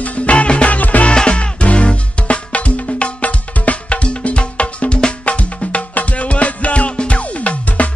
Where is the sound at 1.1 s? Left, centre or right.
Left.